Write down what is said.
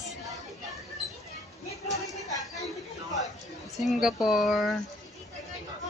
Singapore.